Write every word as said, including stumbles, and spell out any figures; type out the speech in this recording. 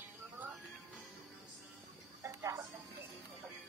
Tất cả một thân thể của mình.